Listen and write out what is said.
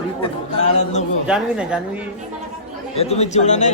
नाराज नको. जान्हवी नाही, जान्हवी. हे तुम्ही चिवडा नाही.